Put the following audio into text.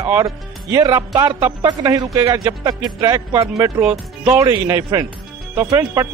और ये रफ्तार तब तक नहीं रुकेगा जब तक कि ट्रैक पर मेट्रो दौड़ेगी नहीं फ्रेंड। तो फ्रेंड्स, पटना।